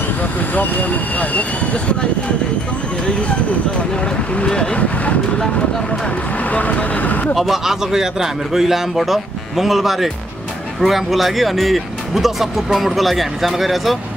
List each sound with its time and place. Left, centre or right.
0.4 s speech: left
4.0 s speech: centre
6.5 s speech: left
7.3 s speech: centre